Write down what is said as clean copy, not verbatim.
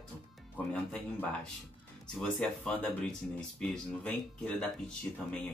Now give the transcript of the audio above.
Comenta aí embaixo. Se você é fã da Britney Spears, não vem querer dar piti também.